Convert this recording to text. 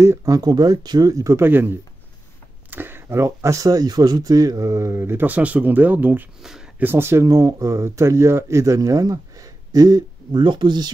Un combat qu'il ne peut pas gagner. Alors à ça, il faut ajouter les personnages secondaires, donc essentiellement Talia et Damian, et leur position.